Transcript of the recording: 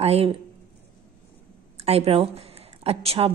Eyebrow अच्छा।